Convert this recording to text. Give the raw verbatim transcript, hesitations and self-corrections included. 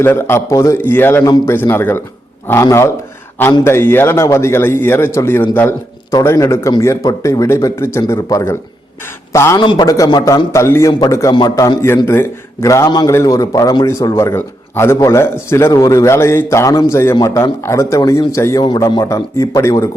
சிலர் அப்போது ஏளனம் பேசினார்கள். ஆனால் அந்த ஏளனவாதிகளை ஏறச் சொல்லியிருந்தால் தொடை நடுக்கம் ஏற்பட்டு விடைபெற்று சென்றிருப்பார்கள். தானும் படுக்க மாட்டான், தள்ளியும் படுக்க மாட்டான் என்று கிராமங்களில் ஒரு பழமொழி சொல்வார்கள். அதுபோல சிலர் ஒரு வேலையை தானும் செய்ய மாட்டான், அடுத்தவனையும் செய்யவும் விட மாட்டான். இப்படி ஒரு.